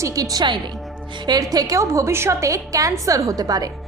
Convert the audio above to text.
চিকিৎসাই নেই। এর থেকেও ভবিষ্যতে ক্যান্সার হতে পারে।